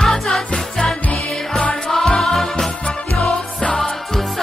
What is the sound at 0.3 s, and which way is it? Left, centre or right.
Music, left.